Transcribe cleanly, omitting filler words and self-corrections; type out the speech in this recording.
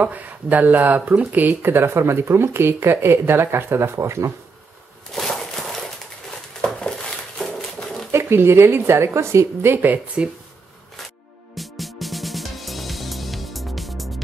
Dal plum cake, dalla forma di plum cake e dalla carta da forno. E quindi realizzare così dei pezzi.